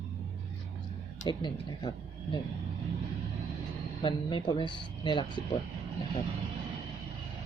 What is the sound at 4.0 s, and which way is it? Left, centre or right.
Speech, centre.